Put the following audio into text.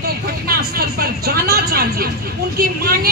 तो घटना स्थल पर जाना चाहिए, उनकी मांगे।